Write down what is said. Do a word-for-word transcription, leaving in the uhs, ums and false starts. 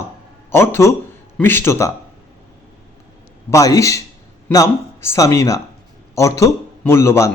অর্থ মিষ্টতা। বাইশ, নাম সামিনা, অর্থ মূল্যবান।